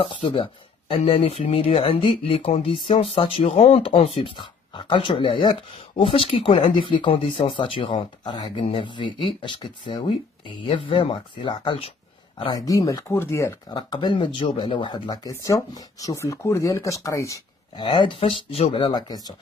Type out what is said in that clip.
نقصدو بها؟ انني في ال milieu عندي les conditions saturantes en substrat، عقلتو عليها ياك؟ وفاش كيكون عندي في les conditions saturantes راه قلنا VI اش كتساوي؟ هي V max. الا عقلتو راه ديما ال cours ديالك، راه قبل ما تجاوب على واحد la question شوف ال cours ديالك اش قريتي، عاد فاش جاوب على la question.